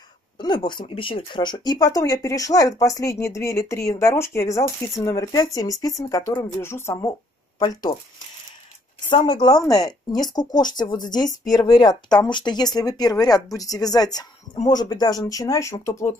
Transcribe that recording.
Ну и бог с ним, и без четверти хорошо. И потом я перешла, и вот последние 2 или 3 дорожки я вязала спицами номер 5, теми спицами, которым вяжу само пальто. Самое главное, не скукожьте вот здесь первый ряд, потому что если вы первый ряд будете вязать, может быть, даже начинающим, кто плотно